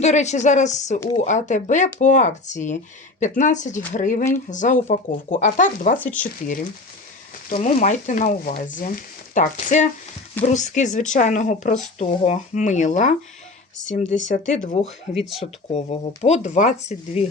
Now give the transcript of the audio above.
До речі, зараз у АТБ по акції 15 гривень за упаковку, а так 24. Тому майте на увазі. Так, це бруски звичайного простого мила 72% по 22.